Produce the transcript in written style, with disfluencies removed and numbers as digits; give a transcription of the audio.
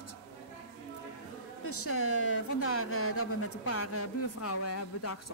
Dus vandaar dat we met een paar buurvrouwen hebben bedacht.